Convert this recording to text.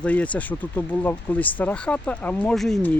Здається, що тут була колись стара хата, а може й ні.